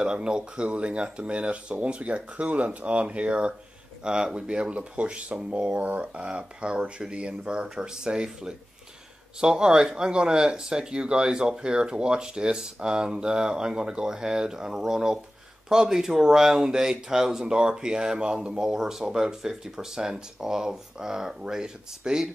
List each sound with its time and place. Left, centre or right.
0.0 s speech: centre